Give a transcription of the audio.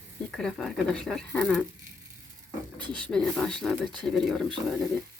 Bir krep arkadaşlar hemen pişmeye başladı. Çeviriyorum şöyle bir.